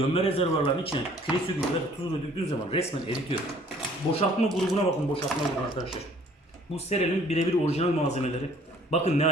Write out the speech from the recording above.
Gömme rezervuarlarının içine kireç sökücü ve tuzunu döktüğün zaman resmen eritiyor. Boşaltma grubuna bakın, boşaltma grubuna arkadaşlar. Bu Serel'in birebir orijinal malzemeleri. Bakın ne